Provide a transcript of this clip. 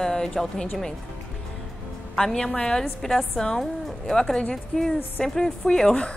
De alto rendimento. A minha maior inspiração, eu acredito que sempre fui eu.